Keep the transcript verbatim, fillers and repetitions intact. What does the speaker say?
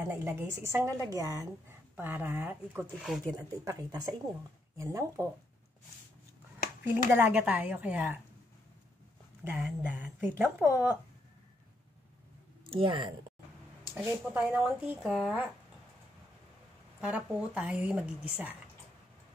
Na ilagay sa isang lalagyan para ikot-ikutin at ipakita sa inyo. Yan lang po. Feeling dalaga tayo kaya dahan-dahan. Wait lang po. Yan. Lagay po tayo ng mantika para po tayo'y magigisa.